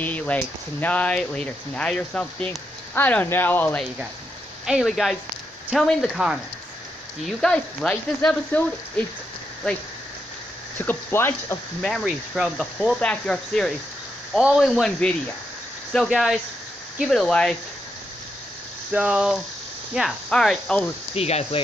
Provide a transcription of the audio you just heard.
Like tonight, later tonight or something. I don't know, I'll let you guys know. Anyway, guys, tell me in the comments. Do you guys like this episode? It, like, took a bunch of memories from the whole backyard series all in one video. So, guys, give it a like. So, yeah. Alright, I'll see you guys later.